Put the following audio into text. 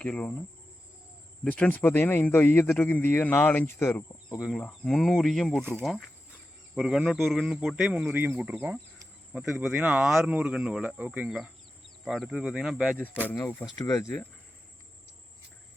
கீழே ஒன்று. டிஸ்டன்ஸ் பார்த்தீங்கன்னா இந்த ஈயத்துக்கு இந்த ஈயம் 4 இன்ச்சு தான் இருக்கும். ஓகேங்களா? 300 ஈயம் போட்டிருக்கோம். ஒரு கன்று விட்டு ஒரு கன்று போட்டே 300 ஈயம் போட்டிருக்கோம். மொத்தம் இது பார்த்தீங்கன்னா 600 கன்று வலை. ஓகேங்களா? இப்போ அடுத்தது பார்த்தீங்கன்னா பேட்சஸ் பாருங்கள். First batch.